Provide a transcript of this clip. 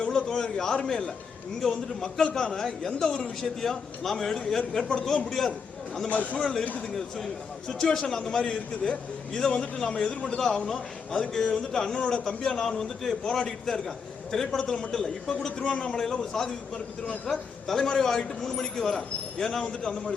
உள்ள தோழர்கள் யாருமே இல்லை. இங்கே வந்துட்டு மக்களுக்கான எந்த ஒரு விஷயத்தையும் நாம் ஏற்படுத்தவும் முடியாது. அந்த மாதிரி சூழல் இருக்குதுங்க, சுச்சுவேஷன் அந்த மாதிரி இருக்குது. இதை வந்துட்டு நாம் எதிர்கொண்டு தான் ஆகணும். அதுக்கு வந்துட்டு அண்ணனோட தம்பியாக நான் வந்துட்டு போராடிக்கிட்டு தான் இருக்கேன். திரைப்படத்தில் மட்டும் இல்லை, இப்போ கூட திருவண்ணாமலையில் ஒரு சாதி மறுப்பு திருமணத்தில் தலைமறைவு ஆகிட்டு 3 மணிக்கு வரேன். ஏன்னா வந்துட்டு அந்த மாதிரி.